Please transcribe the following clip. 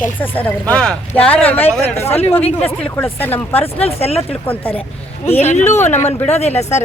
ಕೆಲಸ ಸರ್ ಅವ್ರದ್ದು. ಯಾರು ಅಮಾಯಕ ಅಂತ ಸ್ವಲ್ಪ ವೀಕ್ನೆಸ್ ತಿಳ್ಕೊಳ್ಳೋದು ಸರ್. ನಮ್ಮ ಪರ್ಸನಲ್ಸ್ ಎಲ್ಲ ತಿಳ್ಕೊಂತಾರೆ, ಎಲ್ಲೂ ನಮ್ಮನ್ನು ಬಿಡೋದಿಲ್ಲ ಸರ್.